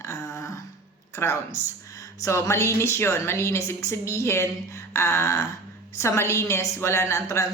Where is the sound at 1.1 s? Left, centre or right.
Left.